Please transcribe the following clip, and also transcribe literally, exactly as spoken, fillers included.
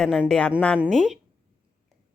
అండి అన్నాన్ని.